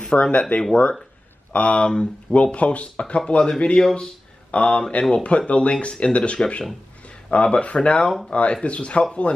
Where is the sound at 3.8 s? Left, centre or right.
Centre.